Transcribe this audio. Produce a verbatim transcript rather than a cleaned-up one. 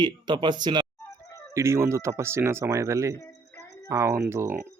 ತಪಸ್ಸಿನ ಇಡೀ ಒಂದು ತಪಸ್ಸಿನ ಸಮಯದಲ್ಲಿ ಆ ಒಂದು.